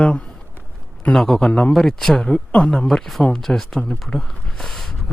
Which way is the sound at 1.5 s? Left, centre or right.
Centre.